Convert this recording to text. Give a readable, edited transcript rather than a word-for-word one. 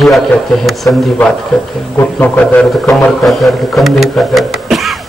कहते हैं, संधिवात कहते हैं, घुटनों का दर्द, कमर का दर्द, कंधे का दर्द।